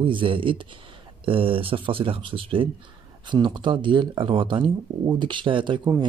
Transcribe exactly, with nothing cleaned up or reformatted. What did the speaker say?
زائد صفر فاصلة خمسة وسبعين في النقطة ديال الوطني، وداكشي اللي يعطيكم.